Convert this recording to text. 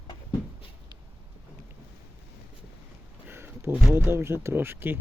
Погода вже трошки.